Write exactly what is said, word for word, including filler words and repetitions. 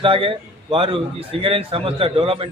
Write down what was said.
అలాగే వారు ఈ సింగరేణి సంస్థ డెవలప్మెంట్.